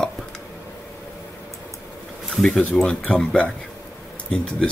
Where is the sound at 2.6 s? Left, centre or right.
Centre.